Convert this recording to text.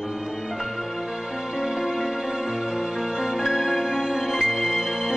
(no speech)